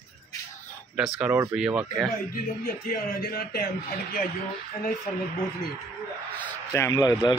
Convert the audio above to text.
Daska road पे ये वाक़ है। भाई जो भी इत्थे आना जे ना टाइम कड्ढ के आइयो, इन्हां दी सर्विस बहुत लेट। टाइम लगदा।